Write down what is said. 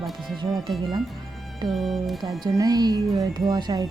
বাতাসা ছড়াতে গেলাম। তো তার জন্যই ধোয়া শাড়ি।